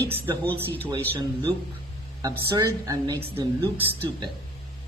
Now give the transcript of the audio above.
Makes the whole situation look absurd and makes them look stupid.